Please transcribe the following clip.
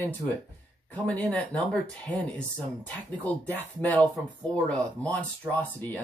Into it. Coming in at number 10 is some technical death metal from Florida, Monstrosity.